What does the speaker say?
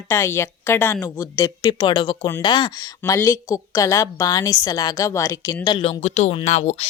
ఎక్కడా నువ్వు దెప్పి పొడవకుండా మళ్ళీ కుక్కల బానిసలాగా వారి కింద లొంగుతూ ఉన్నావు.